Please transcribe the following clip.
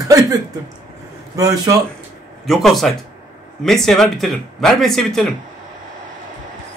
Kaybettim. Ben şu an Yok offside. Messi'ye ver, bitiririm. Ver Messi'ye, bitiririm.